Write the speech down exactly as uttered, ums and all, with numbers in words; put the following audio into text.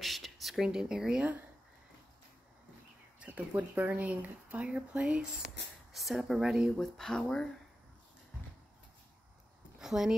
Screened-in area. It's got the wood-burning fireplace set up already with power. Plenty.